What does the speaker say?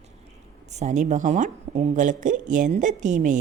சனி பகவான் உங்களுக்கு எந்த தீமையும்.